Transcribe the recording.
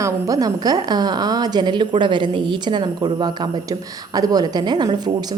ആവുമ്പോൾ നമുക്ക് ആ ജനലിൽ കൂടെ വരുന്ന ഈച്ചനെ നമുക്ക് ഒഴിവാക്കാൻ പറ്റും. അതുപോലെ തന്നെ നമ്മൾ ഫ്രൂട്ട്സും